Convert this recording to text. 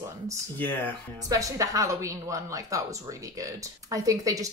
Ones. Yeah. Especially the Halloween one, like that was really good. I think they just